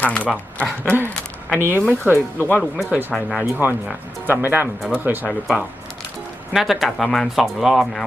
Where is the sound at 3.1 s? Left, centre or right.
Centre.